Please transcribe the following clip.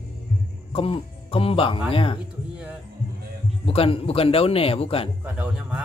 Kembangnya. Itu iya. Bukan daunnya ya, bukan. Bukan daunnya mah.